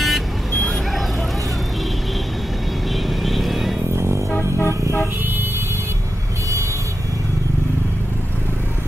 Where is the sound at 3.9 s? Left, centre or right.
Right.